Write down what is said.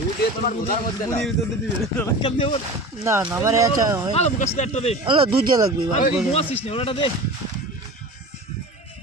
তোমার বোঝার মধ্যে না। না না, আমার এটা হয়। ভালো মুখাস একটা দে। আল্লাহ, দুইটা লাগবে। ঘুমাচ্ছিস না, ওটা দে।